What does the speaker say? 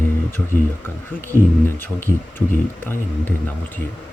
저기 약간 흙이 있는 저기 쪽이 땅이 있는데 나무 뒤에.